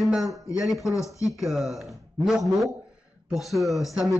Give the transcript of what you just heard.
Il y a les pronostics normaux pour ce samedi.